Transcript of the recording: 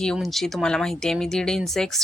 ही उंची तुम्हाला माहिती आहे, मी 1.5 इंच.